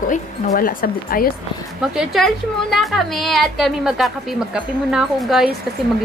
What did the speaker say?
Ko eh, nawala sa ayos. Mag-charge muna kami at kami magkakape. Magkape muna ako, guys, kasi.